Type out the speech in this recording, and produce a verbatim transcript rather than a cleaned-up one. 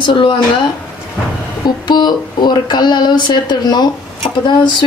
சொல்லுவாங்க. உப்பு ஒரு கல் அளவு சேர்த்துடணும், அப்போ தான்.